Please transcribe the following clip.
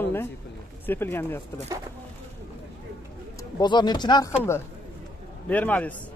Sepilgan deyaptilar. Bozor necha narx qildi? Bermadingiz.